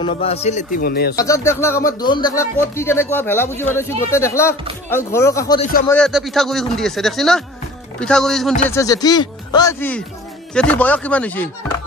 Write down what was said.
বনাবা আছিল, এটি বনাই আছো। বাজাৰত দেখলাক, আমাৰ ড্ৰোন দেখলাক, ক'ত কি কেনেকুৱা ভেলা বুজি বনাইছো গোটেই দেখলাক। আৰু ঘৰৰ কাষত আহিছো, আমাৰ ইয়াতে পিঠাগুড়ি খুন্দি আছে, দেখছি না? পিঠাগুড়ি খুন্দি আছে জেঠি। অ জেঠি, জেঠি বয়স কিমান হৈছে?